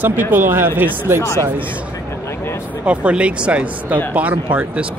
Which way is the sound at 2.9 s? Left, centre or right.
Centre.